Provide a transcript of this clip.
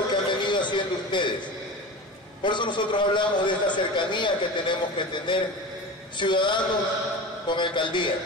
Que han venido haciendo ustedes. Por eso nosotros hablamos de esta cercanía que tenemos que tener ciudadanos con alcaldía.